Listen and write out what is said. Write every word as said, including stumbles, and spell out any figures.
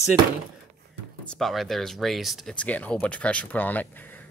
Sitting, spot right there is raised. It's getting a whole bunch of pressure put on it.